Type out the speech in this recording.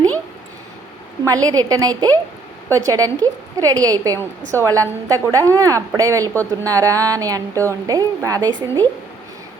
మళ్ళీ రిటర్న్ అయితే వచ్చేయడానికి రెడీ అయిపోయాము. సో వాళ్ళంతా కూడా అప్పుడే వెళ్ళిపోతున్నారా అని అంటూ ఉంటే బాధేసింది.